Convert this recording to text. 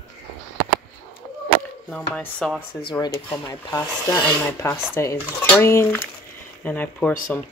Now my sauce is ready for my pasta, and my pasta is drained, and I pour some